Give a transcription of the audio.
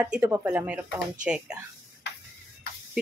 At ito pa pala, mayroon pa akong check.